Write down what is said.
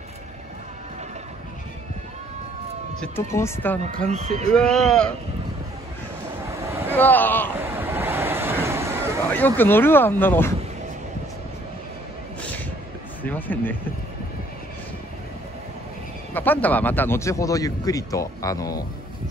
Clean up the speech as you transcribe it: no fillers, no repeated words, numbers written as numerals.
ジェットコースターの完成。うわーうわー、よく乗るわ、あんなの。すいませんね。まあ、パンダはまた後ほどゆっくりと、